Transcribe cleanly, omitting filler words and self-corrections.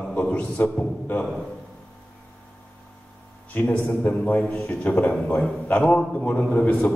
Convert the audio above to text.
Totuși să punctăm cine suntem noi și ce vrem noi. Dar nu în ultimul rând trebuie să